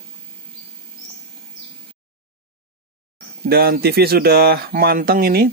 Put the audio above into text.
Dan TV sudah manteng ini.